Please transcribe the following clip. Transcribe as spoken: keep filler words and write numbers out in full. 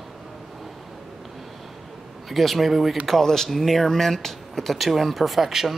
I guess maybe we could call this near mint with the two imperfections.